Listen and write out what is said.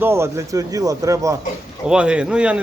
Для цього діла треба ваги. Ну я не